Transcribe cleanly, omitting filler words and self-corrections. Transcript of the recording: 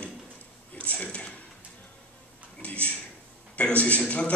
etc. Dice, pero si se trata